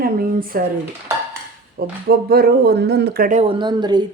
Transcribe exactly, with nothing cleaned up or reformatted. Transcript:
ಮೀನು ಸಾರು ಇದು. ಒಬ್ಬೊಬ್ಬರು ಒಂದೊಂದು ಕಡೆ ಒಂದೊಂದು ರೀತಿ.